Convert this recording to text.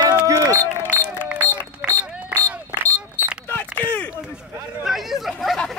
Тачки!